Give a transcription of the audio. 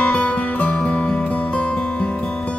(no speech)